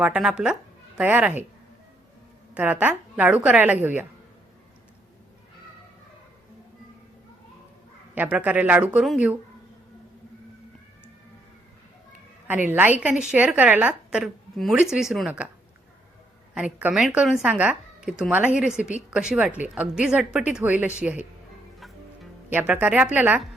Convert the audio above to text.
वाटण आपलं तयार आहे. तर आता लाडू करायला घेऊया. या प्रकारे लाडू करून घेऊ आणि लाईक आणि शेअर करायला तर मुळीच विसरू नका आणि कमेंट करून सांगा की तुम्हाला ही रेसिपी कशी वाटली. अगदी झटपटीत होईल अशी आहे. या प्रकारे आपल्याला.